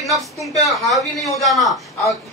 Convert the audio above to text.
नफ्स तुम पे हावी नहीं हो जाना।